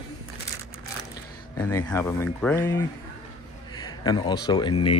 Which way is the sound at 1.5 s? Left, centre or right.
Centre.